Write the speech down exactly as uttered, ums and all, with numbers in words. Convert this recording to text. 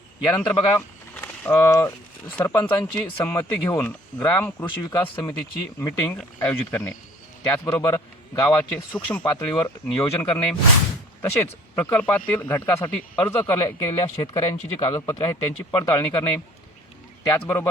यानंतर बघा, अ, सरपंचांची संमती घेऊन ग्राम कृषी विकास समितीची मीटिंग आयोजित करणे. त्याचबरोबर गावाचे सूक्ष्म पातळीवर नियोजन करणे. तसेच प्रकल्पातील घटकासाठी अर्ज करल्या केलेल्या शेतकऱ्यांची जी कागदपत्रे आहेत त्यांची पडताळणी करणे. त्याचबरोबर.